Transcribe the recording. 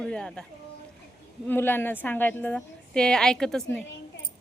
आता मुलांना सांगितलं ते ऐकतच नाही.